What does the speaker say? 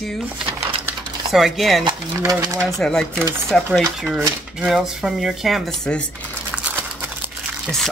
So again, if you are the ones that like to separate your drills from your canvases, it's